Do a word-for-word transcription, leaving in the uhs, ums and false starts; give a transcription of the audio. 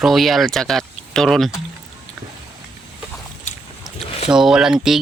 Royal tsaka turon. So walang tigil.